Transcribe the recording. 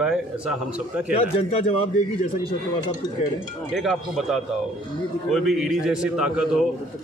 है, ऐसा हम सबका कहना है। जनता जवाब देगी, जैसा कि शरद पवार साहब कुछ कह रहे हैं? एक आपको बताता हूँ, कोई भी ईडी जैसी ताकत हो।